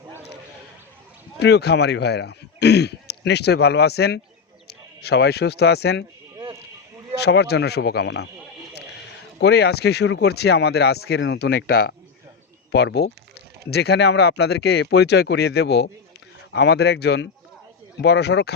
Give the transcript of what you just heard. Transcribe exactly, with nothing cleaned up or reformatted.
প্রিয় খামারি ভাইরা, নিশ্চয়ই ভালো আছেন, সবাই সুস্থ আছেন, সবার জন্য শুভকামনা করে আজকে শুরু করছি আমাদের আজকের নতুন একটা পর্ব, যেখানে আমরা আপনাদেরকে পরিচয় করিয়ে দেব আমাদের একজন বড়সড়।